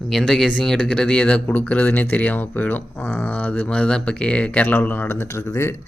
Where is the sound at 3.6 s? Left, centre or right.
Left.